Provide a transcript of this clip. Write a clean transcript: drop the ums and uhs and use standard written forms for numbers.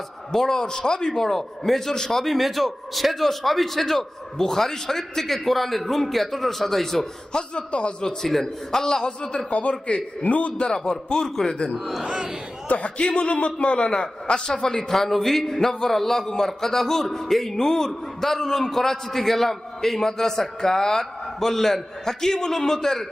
বড় সবই বড়, মেজর সবই মেজো, সেজো সবই সেজো। বুখারী শরীফ থেকে কোরআনের রুমকে এতটা সাজাইছো। হযরত তো হযরত ছিলেন, আল্লাহ হযরতের কবরকে নূর দ্বারা ভরপুর করে দেন। তো হাকিমুল উম্মত মাওলানা আশরাফ আলী থানভী নব্বর আল্লাহু মারকাদাহুর এই নূর, দারুল উলুম করাচিতে গেলাম, এই মাদ্রাসা কার? বললেন হাকিমুল উম্মতের।